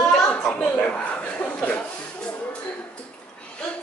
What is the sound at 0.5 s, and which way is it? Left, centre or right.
Chuckle, left.